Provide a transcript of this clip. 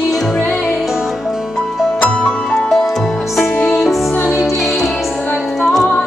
Rain. I've seen sunny days that I thought.